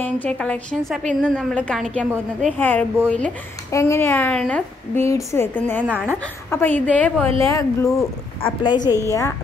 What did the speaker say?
NJ collections. അപ്പോൾ ഇന്ന് നമ്മൾ കാണിക്കാൻ പോകുന്നത് ഹെയർ ബോയിൽ എങ്ങനെയാണ് ബീഡ്സ് വെക്കുന്നതെന്നാണ്. അപ്പോൾ ഇതേപോലെ ഗ്ലൂ അപ്ലൈ ചെയ്യുക.